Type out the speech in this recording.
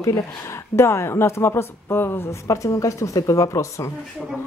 Да, у нас там вопрос по спортивному костюму стоит под вопросом.